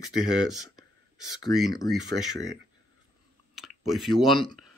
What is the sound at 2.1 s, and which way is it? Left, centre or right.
Speech, right.